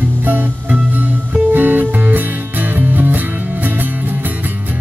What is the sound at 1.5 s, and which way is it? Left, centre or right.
Music, right.